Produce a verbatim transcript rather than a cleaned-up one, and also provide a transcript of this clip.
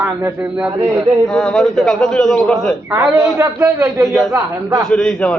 আমার তো কালকে দুইটা জমা করছে। আরে এই দেখতে এই দুইশো দিয়েছে আমার।